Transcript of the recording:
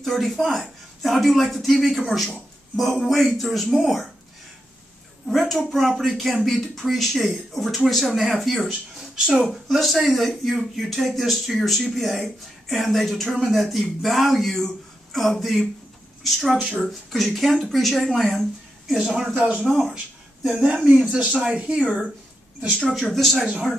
35. Now I do like the TV commercial, but wait, there's more. Rental property can be depreciated over 27 and a half years. So let's say that you take this to your CPA and they determine that the value of the structure, because you can't depreciate land, is $100,000. Then that means this side here, the structure of this side is